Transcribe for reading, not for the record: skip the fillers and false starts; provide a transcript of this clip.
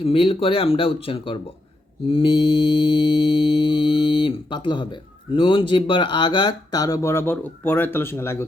মিল করে আমরা উচ্চারণ করব। মিম পাতলা হবে। নুন জিহ্বার আগা তারও বরাবর উপরের তালুর সঙ্গে লাগে।